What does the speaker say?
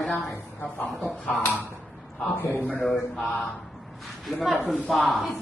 ไม่ได้ ถ้าฝังต้องผ่าปูนมาเลยผ่าแล้วมันก็ขึ้นฝ้า